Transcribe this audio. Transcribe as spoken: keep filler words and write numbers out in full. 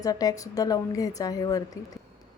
टॅगसुद्धा लावून घ्यायचा आहे वरती.